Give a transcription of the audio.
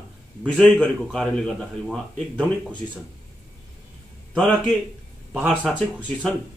विजयी गरेको कारणले गर्दाखेरि उहाँ एकदमै खुसी छन्। तर के पहाड साँच्चै खुसी छन्?